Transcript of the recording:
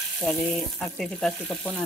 Dari aktivitas di kebun.